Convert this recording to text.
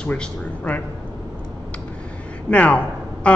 Switch through, right? Now,